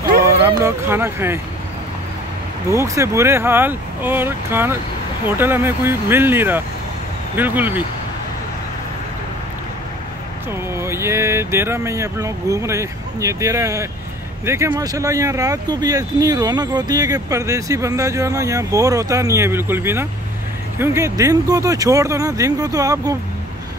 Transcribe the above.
और हम लोग खाना खाएं। भूख से बुरे हाल और खाना होटल हमें कोई मिल नहीं रहा बिल्कुल भी। तो ये देरा में ही हम लोग घूम रहे हैं, ये देरा है। देखें माशाल्लाह यहाँ रात को भी इतनी रौनक होती है कि परदेसी बंदा जो है ना यहाँ बोर होता नहीं है बिल्कुल भी ना, क्योंकि दिन को तो छोड़ दो ना, दिन को तो आपको।